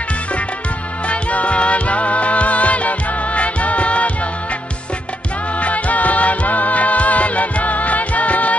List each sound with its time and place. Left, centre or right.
1.0 s music: left
5.6 s music: left